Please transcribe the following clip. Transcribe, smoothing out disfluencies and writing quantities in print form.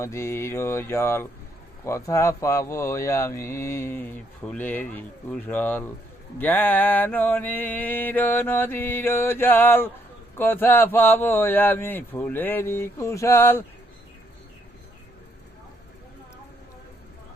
নদীর জল, কথা পাবো আমি ফুলেরই কুশল। জ্ঞান নীর নদীর জল, কথা পাবো আমি ফুলেরই কুশল।